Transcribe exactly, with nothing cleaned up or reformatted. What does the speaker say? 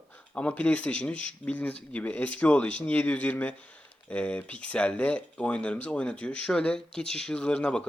Ama PlayStation üç bildiğiniz gibi eski olduğu için yedi yüz yirmi e, pikselde oyunlarımızı oynatıyor. Şöyle geçiş hızlarına bakalım.